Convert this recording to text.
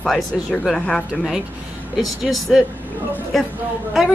Sacrifices you're going to have to make. It's just that if every